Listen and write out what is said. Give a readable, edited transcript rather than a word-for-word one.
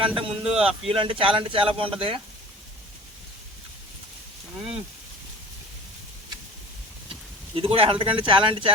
అంటే ముందు ఆ ఫీల్ అంటే చాలా అంటే చాలా బాగుంటది. ఇది కూడా హెల్త్ కంటే చాలా అంటే చాలా.